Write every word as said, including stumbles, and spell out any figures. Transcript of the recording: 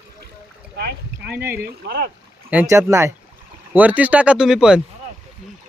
काय नाही रे. यांच्यात नाही, वरतीच टाका तुम्ही पण.